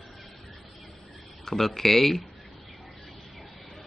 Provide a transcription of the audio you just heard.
Kabel K.